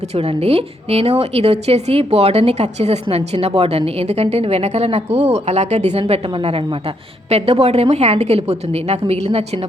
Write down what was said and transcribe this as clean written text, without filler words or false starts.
చూడండి, నేను ఇది వచ్చేసి బార్డర్ని కట్ చేసేస్తున్నాను, చిన్న బార్డర్ని. ఎందుకంటే వెనకాల నాకు అలాగా డిజైన్ పెట్టమన్నారనమాట. పెద్ద బార్డర్ ఏమో హ్యాండ్కి వెళ్ళిపోతుంది, నాకు మిగిలిన చిన్న.